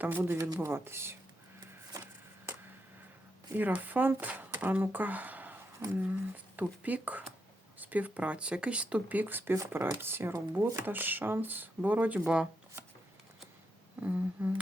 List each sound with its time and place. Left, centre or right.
0.0 s speech: right
3.7 s speech: right
12.2 s speech: centre
14.0 s speech: right